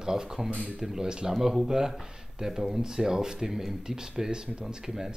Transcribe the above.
Draufgekommen mit dem Lois Lammerhuber, der bei uns sehr oft im Deep Space mit uns gemeinsam.